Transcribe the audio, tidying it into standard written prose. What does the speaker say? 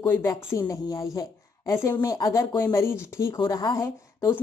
कोई वैक्सीन नहीं आई है। ऐसे में अगर कोई मरीज ठीक हो रहा है तो।